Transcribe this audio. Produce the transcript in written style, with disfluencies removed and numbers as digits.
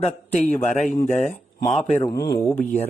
வரைந்த மாபெரும் ஓவியர்.